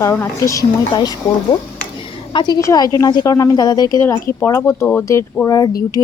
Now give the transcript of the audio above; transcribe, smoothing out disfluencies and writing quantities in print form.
কারণ আজকে সিমই পায়েস করব। আজকে কিছু আয়োজন আছে, কারণ আমি দাদাদেরকে তো রাখি পরাবো, তো ওরা ডিউটি।